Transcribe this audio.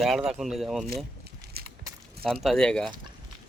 ఏడదాకా ఉండేది ఏముంది, అంతా అదేగా.